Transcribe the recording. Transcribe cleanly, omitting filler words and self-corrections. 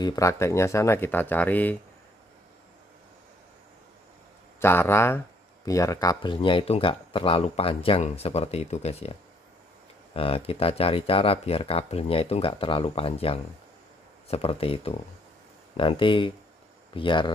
Di prakteknya sana kita cari cara biar kabelnya itu enggak terlalu panjang seperti itu guys ya. Nah, kita cari cara biar kabelnya itu enggak terlalu panjang seperti itu. Nanti biar